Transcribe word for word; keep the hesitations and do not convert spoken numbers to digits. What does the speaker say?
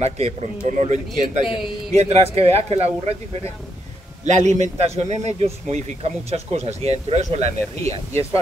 Que de pronto no lo entienda, mientras que vea que la burra es diferente. La alimentación en ellos modifica muchas cosas y dentro de eso la energía. Y esto